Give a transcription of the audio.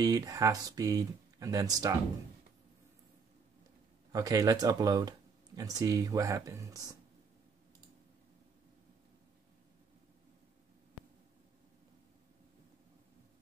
Half speed, and then stop. Okay, let's upload and see what happens.